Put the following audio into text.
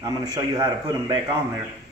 I'm going to show you how to put them back on there.